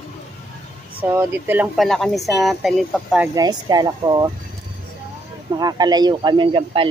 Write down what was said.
So, dito lang pala kami sa Talipapa, guys. Kala ko makakalayo kami hanggang pala.